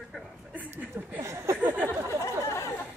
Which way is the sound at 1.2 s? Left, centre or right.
Right.